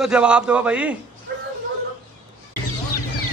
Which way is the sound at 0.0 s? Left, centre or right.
Centre.